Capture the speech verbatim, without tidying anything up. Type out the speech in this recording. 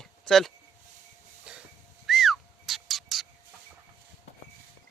चल.